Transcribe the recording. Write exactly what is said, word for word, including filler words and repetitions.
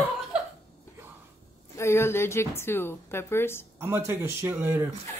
Are you allergic to peppers? I'm gonna take a shit later.